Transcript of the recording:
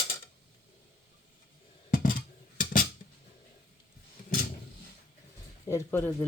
এরপরে।